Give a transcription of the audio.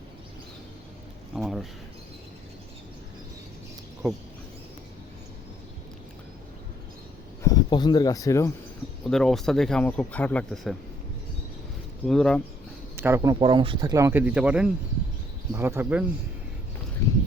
আমার খুব পছন্দের গাছ ছিল, ওদের অবস্থা দেখে আমার খুব খারাপ লাগতেছে। তো বন্ধুরা, কারো কোনো পরামর্শ থাকলে আমাকে দিতে পারেন। ভালো থাকবেন।